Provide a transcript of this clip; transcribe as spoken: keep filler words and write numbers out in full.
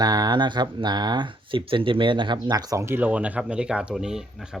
หนานะครับ หนา สิบเซนติเมตรนะครับ หนัก สองกิโลนะครับ นาฬิกาตัวนี้นะครับ